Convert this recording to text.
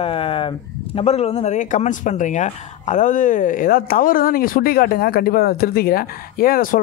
நபர்கள் வந்து நிறைய கமெண்ட்ஸ் பண்ணுறீங்க. அதாவது ஏதாவது தவறு தான் நீங்கள் சுட்டி காட்டுங்க, கண்டிப்பாக நான் திருத்திக்கிறேன். ஏன் அதை சொல்கிறேன்?